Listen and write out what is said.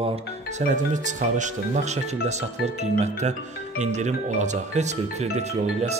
Var. Sənədimiz çıxarışdır. Nağd şəkildə satılır, qiymətdə endirim olacaq. Heç bir kredit yolu ilə.